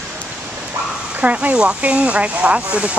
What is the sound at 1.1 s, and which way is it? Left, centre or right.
Speech, right.